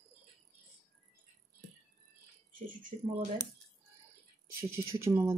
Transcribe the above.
Ще чуть-чуть молодець. Ще чуть-чуть і молодець.